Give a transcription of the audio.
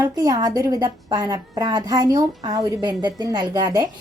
യാതൊരുവിധ പ്രാധാന്യവും ആ ഒരു ബന്ധത്തിൽ നൽകാതെ.